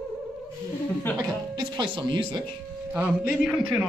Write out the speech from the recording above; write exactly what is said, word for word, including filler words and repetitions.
Okay, let's play some music. Um, Liam, you can turn on.